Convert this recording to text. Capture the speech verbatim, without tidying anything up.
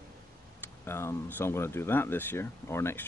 Um, so I'm gonna do that this year or next